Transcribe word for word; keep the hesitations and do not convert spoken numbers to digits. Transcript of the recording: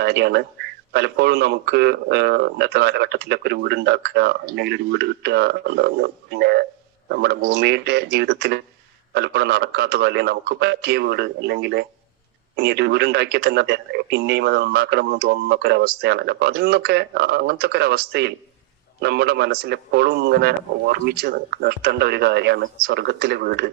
കാര്യമാണ്. പലപ്പോഴും നമുക്ക് ഏഹ് ഇന്നത്തെ കാലഘട്ടത്തിലൊക്കെ ഒരു വീടുണ്ടാക്കുക അല്ലെങ്കിൽ ഒരു വീട് കിട്ടുക എന്ന് പിന്നെ നമ്മുടെ ഭൂമിയുടെ ജീവിതത്തിൽ പലപ്പോഴും നടക്കാത്തതോ അല്ലെങ്കിൽ നമുക്ക് പറ്റിയ വീട് അല്ലെങ്കിൽ ഇനി ഒരു വീടുണ്ടാക്കിയാൽ തന്നെ അത് പിന്നെയും അത് നന്നാക്കണമെന്ന് തോന്നുന്നൊക്കെ ഒരു അവസ്ഥയാണല്ലോ. അപ്പൊ അതിൽ നിന്നൊക്കെ അങ്ങനത്തെ ഒക്കെ ഒരു അവസ്ഥയിൽ നമ്മുടെ മനസ്സിൽ എപ്പോഴും ഇങ്ങനെ ഓർമ്മിച്ച് നിർത്തേണ്ട ഒരു കാര്യമാണ് സ്വർഗത്തിലെ വീട്.